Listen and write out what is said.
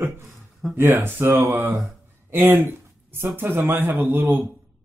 Yeah, so, and sometimes I might have a little